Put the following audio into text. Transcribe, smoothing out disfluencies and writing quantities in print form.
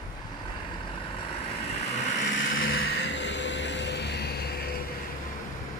(no speech)